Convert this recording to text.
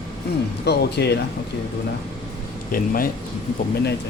ก็โอเคนะ โอเคดูนะ เห็นไหม ผมไม่แน่ใจ